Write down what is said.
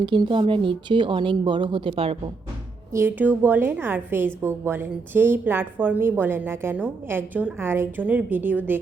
কিন্তু আমরা নিশ্চয়ই অনেক বড় হতে পারবো। ইউটিউব বলেন আর ফেসবুক বলেন, যেই প্ল্যাটফর্মই বলেন না কেন, একজন আরেকজনের ভিডিও।